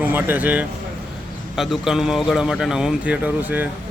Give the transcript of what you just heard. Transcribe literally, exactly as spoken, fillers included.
માટે છે. આ દુકાનોમાં વગાડવા માટેના હોમ થિયેટરો છે.